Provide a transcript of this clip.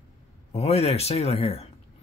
Ahoy there, Sailor here.